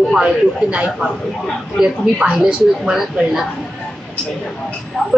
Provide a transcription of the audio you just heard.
पाळतो की नाही पाळतो, ते तुम्ही पाहिल्याशिवाय तुम्हाला कळणार नाही.